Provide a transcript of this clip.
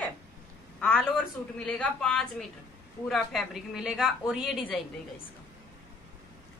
All over suit मिलेगा, 5 metre पूरा fabric मिलेगा और ये डिजाइन रहेगा इसका।